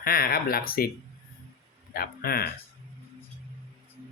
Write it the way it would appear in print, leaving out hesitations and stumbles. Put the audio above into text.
5ครับหลัก10ดับ5